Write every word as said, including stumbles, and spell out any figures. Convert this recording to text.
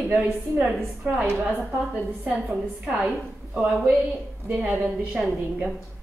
Very similar described as a path that descends from the sky or a way the heaven descending.